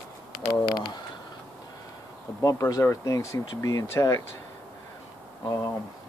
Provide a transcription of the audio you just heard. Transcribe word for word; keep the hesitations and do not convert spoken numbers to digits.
Uh, the bumpers, everything seemed to be intact. Um,